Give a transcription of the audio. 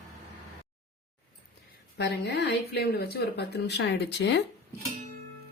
பாருங்க, ஹை ஃப்ளேமில் வச்சு ஒரு 10 நிமிஷம் ஆயிடுச்சு.